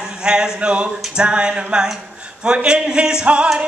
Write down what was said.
He has no dynamite, for in his heart.